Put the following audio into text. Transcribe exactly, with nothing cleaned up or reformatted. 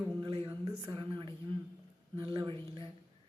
உங்களை வந்து சரணடையும் நல்ல வழியில்.